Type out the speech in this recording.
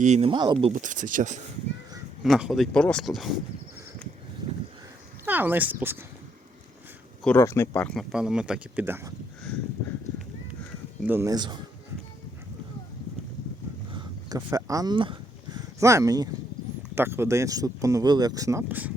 Її не мало би бути в цей час. Вона ходить по розкладу. А вниз спуск. Курортний парк, напевно, ми так і підемо. Донизу. Кафе Анна. Знаю, мені так видається, що тут поновили якось напис.